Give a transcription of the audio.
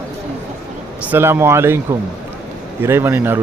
அஸ்ஸலாமு அலைக்கும். இறைவனின் அருள்.